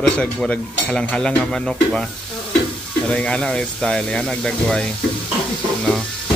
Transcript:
Mura siya murag halang-halang nga manok ba. Oo. Pero yung ana ang style, yan ang dagway. No.